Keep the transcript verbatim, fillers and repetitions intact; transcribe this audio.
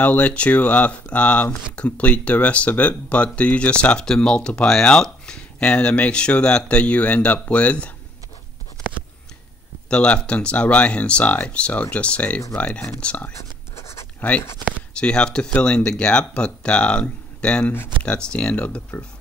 I'll let you uh, uh, complete the rest of it, but you just have to multiply out and make sure that uh, you end up with the left and uh, right hand side. So just say right hand side, right? So you have to fill in the gap, but uh, then that's the end of the proof.